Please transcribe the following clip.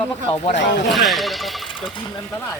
เขาบ่ได้ เจ้าถิ่นอันตราย